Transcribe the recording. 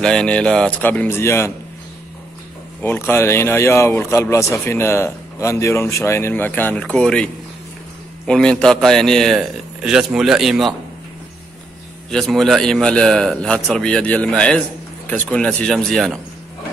يعني لا تقابل مزيان ولقى العناية ولقى البلاصة فين غنديروا المشروع، يعني المكان الكوري والمنطقة يعني جات ملائمه لهاد التربية ديال الماعز، كتكون النتيجة مزيانه.